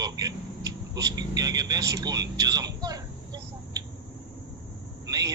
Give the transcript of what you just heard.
Okay, उस क्या कहते हैं? सुकून, जज़म नहीं।